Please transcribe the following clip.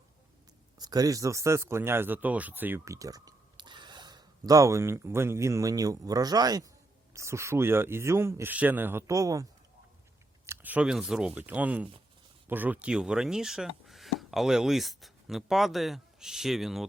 Скоріш за все, склоняюсь до того, що це Юпітер. Дав він мені врожай, сушу я ізюм, і ще не готово. Що він зробить? Он пожовтів раніше, але лист не падає. Ще він.